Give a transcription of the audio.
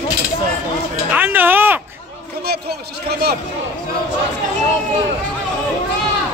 On the hook! Come up, Thomas, just come up.